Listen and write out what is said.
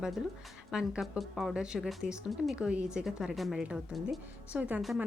బదులు 1 cup powder sugar తీసుకుంటే మీకు ఈజీగా త్వరగా మెల్ట్ అవుతుంది. సో ఇదంతా మనం